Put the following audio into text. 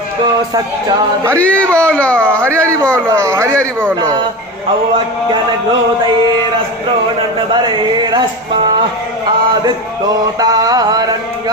हरि बोल, हरि हरि बोल, हरि हरि बोल।